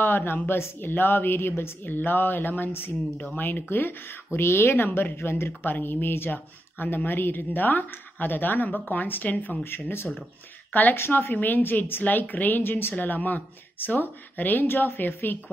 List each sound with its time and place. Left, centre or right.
0.0 s a woman's voice: left
3.7 s speech: left
4.8 s a woman's voice: left
5.1 s speech: left
5.7 s a woman's voice: left
9.6 s speech: left
10.7 s speech: left
11.0 s a woman's voice: left
12.0 s speech: left